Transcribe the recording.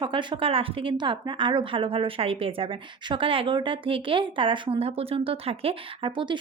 সকাল সকাল আসলে কিন্তু আপনারা আরও ভালো ভালো শাড়ি পেয়ে যাবেন। সকাল 11টা থেকে তারা সন্ধ্যা পর্যন্ত থাকে। আর প্রতি